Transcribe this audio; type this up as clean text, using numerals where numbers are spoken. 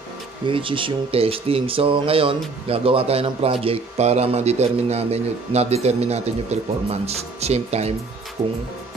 Which is yung testing. So ngayon, gagawa tayo ng project para ma-determine natin yung performance. Same time, kung